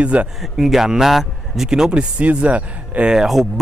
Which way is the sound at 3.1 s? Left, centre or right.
Centre.